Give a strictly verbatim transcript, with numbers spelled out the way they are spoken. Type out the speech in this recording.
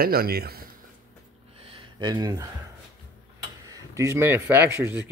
On you. And these manufacturers just